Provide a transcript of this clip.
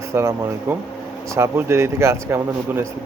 আসসালামু আলাইকুম। সাপুস ডেইলি থেকে আজকে আমাদের নতুন রেসিপি।